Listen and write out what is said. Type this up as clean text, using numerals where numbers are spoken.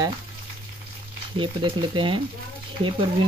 6 पर देख लेते हैं, 6 पर भी।